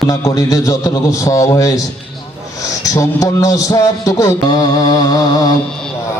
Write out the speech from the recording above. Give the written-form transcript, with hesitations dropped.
করিতে যতটুকু সব হয়েছে সম্পূর্ণ সবটুকু।